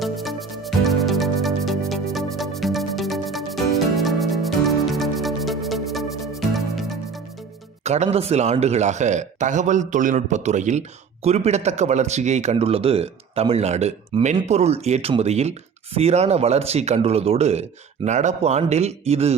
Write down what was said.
கடந்த சில ஆண்டுகளாக தகவல் தொழில்நுட்பத் துறையில் குறிப்பிடத்தக்க வளர்ச்சியை கண்டுள்ளது தமிழ்நாடு. மென்பொருள் ஏற்றுமதியில் சீரான வளர்ச்சி கண்டுள்ளதோடு நடப்பு ஆண்டில் இது